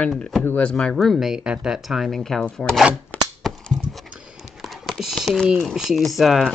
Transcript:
Who was my roommate at that time in California, she's